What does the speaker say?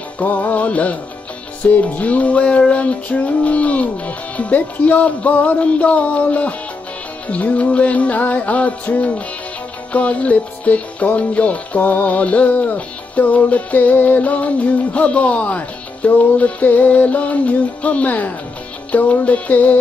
Collar said you were untrue. Bet your bottom dollar you and I are through. 'Cause lipstick on your collar told a tale on you, her boy, told a tale on you, her man, told a tale.